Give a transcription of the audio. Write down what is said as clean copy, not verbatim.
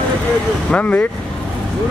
Ma'am wait.